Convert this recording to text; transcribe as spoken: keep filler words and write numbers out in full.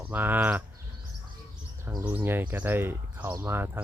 มา ทางลุงใหญ่ก็ได้เข้ามาทาง